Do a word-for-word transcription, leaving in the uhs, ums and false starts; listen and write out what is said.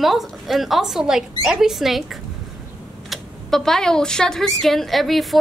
Most, and also, like every snake, Papaya will shed her skin every four.